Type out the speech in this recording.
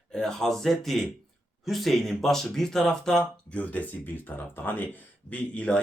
Hazreti Hüseyin'in başı bir tarafta, gövdesi bir tarafta. Hani bir ilahi.